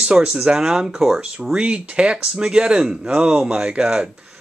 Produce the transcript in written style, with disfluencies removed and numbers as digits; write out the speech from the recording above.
Resources on OMCourse. Read Taxmageddon. Oh my God.